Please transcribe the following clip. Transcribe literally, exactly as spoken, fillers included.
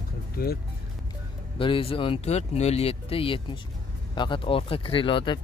Qirq to'rt. Bir yuz o'n to'rt nol yetti yetmish. Faqat orqa kriloda.